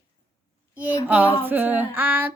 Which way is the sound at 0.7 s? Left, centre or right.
Right.